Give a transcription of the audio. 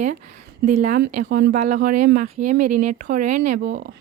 দিলাম। এখন ভালো করে মাখিয়ে মেরিনেট করে নেব।